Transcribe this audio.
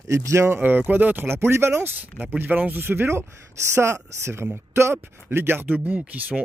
Eh bien, quoi d'autre? La polyvalence de ce vélo, ça c'est vraiment top. Les garde-boue qui sont